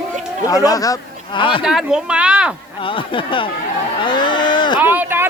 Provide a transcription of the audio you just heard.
เอาแล้วครับ เอาอาจารย์ผมมา เอาอาจารย์